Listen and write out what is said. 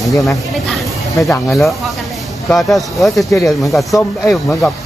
เยอะไหม ไม่ต่าง ไม่ต่างกันเลย พอกันเลย ก็ถ้าจะเฉลี่ยเหมือนกับส้มเอ้ยเหมือนกับ